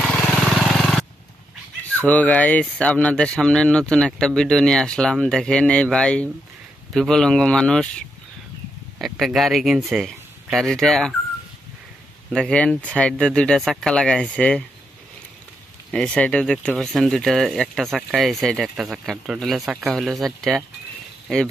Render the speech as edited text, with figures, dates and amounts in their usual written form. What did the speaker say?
So guys, আপনাদের সামনে নতুন একটা ভিডিও নিয়ে আসলাম। দেখেন এই ভাই বিকলাঙ্গ মানুষ একটা গাড়ি কিনছে। গাড়িটা দেখেন সাইড দিয়ে দুইটা চাক্কা লাগাইছে, এই সাইডেও দেখতে পাচ্ছেন দুইটা, একটা চাক্কা, এই সাইডে একটা চাক্কা, টোটালে চাক্কা হলো চারটা। এই।